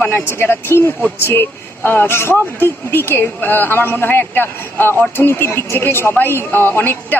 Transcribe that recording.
বানাচ্ছে, যারা থিম করছে, সব দিকে আমার মনে হয় একটা অর্থনীতির দিক থেকে সবাই অনেকটা।